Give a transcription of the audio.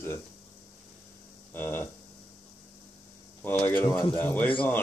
Well, I got him on down. Where you going?